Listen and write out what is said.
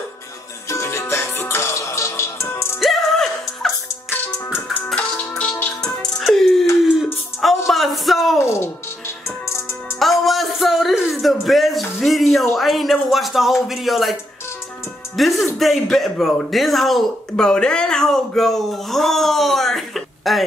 Do anything for clout. Yeah. Oh my soul. Oh my soul, this is the best video. I ain't never watched the whole video like this is they bet, bro. This whole, bro, that whole go hard. Hey.